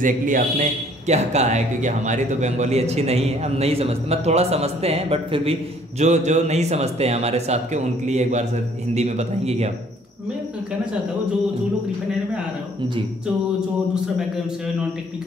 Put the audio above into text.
Exactly आपने क्या कहा है, क्योंकि हमारी तो बंगाली अच्छी नहीं है, हम नहीं समझते, मतलब थोड़ा समझते हैं, बट फिर भी जो जो नहीं समझते हैं हमारे साथ के, उनके लिए एक बार सर हिंदी में बताएंगे क्या आप? मैं कहना चाहता हूँ जो जो लोग रिफाइनरी में आ रहा हो, जो दूसरा बैकग्राउंड से नॉन टेक्निकल।